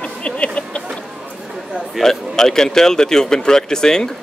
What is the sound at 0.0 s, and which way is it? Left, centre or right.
Music, left.